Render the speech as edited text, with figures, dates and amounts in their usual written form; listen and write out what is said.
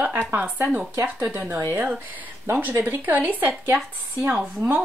À penser à nos cartes de Noël. Donc, je vais bricoler cette carte ici en vous montrant.